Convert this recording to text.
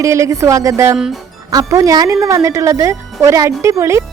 വീഡിയോയിലേക്ക് സ്വാഗതം. അപ്പോൾ ഞാനിന്ന് വന്നിട്ടുള്ളത് ഒരു അടിപൊളി